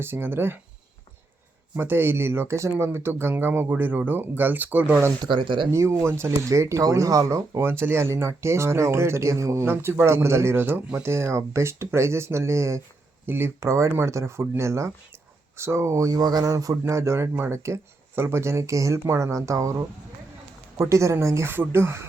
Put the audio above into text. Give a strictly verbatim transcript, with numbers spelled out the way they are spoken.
ಅಂದರೆ ಮತ್ತು ಇಲ್ಲಿ ಲೊಕೇಶನ್ ಬಂದ್ಬಿಟ್ಟು ಗಂಗಮ್ಮ ಗುಡಿ road, girls school road ಅಂತ ಕರೀತಾರೆ. ನೀವು ಒಂದ್ಸಲಿ ಭೇಟಿ ಟೌನ್ ಹಾಲು, ಒಂದ್ಸಲಿ ಅಲ್ಲಿನ ಟೇಸ್ಟ್ ಒಂದ್ಸಲಿ ನೀವು ನಮ್ಮ ಚಿಕ್ಕಬಳ್ಳಾಪುರದಲ್ಲಿರೋದು. ಮತ್ತು ಬೆಸ್ಟ್ ಪ್ರೈಸಸ್ನಲ್ಲಿ ಇಲ್ಲಿ ಪ್ರೊವೈಡ್ ಮಾಡ್ತಾರೆ ಫುಡ್ನೆಲ್ಲ. ಸೊ ಇವಾಗ ನಾನು ಫುಡ್ನ ಡೊನೇಟ್ ಮಾಡೋಕ್ಕೆ ಸ್ವಲ್ಪ ಜನಕ್ಕೆ ಹೆಲ್ಪ್ ಮಾಡೋಣ ಅಂತ ಅವರು ಕೊಟ್ಟಿದ್ದಾರೆ ನನಗೆ ಫುಡ್ಡು.